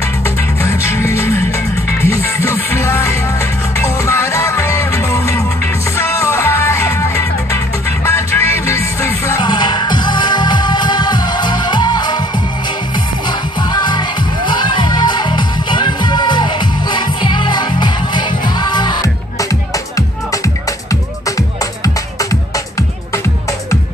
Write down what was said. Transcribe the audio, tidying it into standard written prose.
My dream is to fly over the rainbow so high. My dream is to fly.